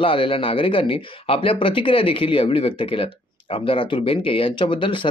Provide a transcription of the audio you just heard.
आलेल्या नागरिकांनी आपल्या प्रतिक्रिया देखील यावेळी व्यक्त केल्यात. आमदार अतुल बेनके यांच्याबद्दल.